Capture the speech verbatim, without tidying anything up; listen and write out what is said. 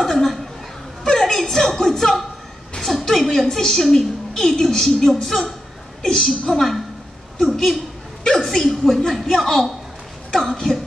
转来，不然恁做贵庄，绝对袂用这声明，伊就是良孙。你想看觅，如今六子回来了后，家克。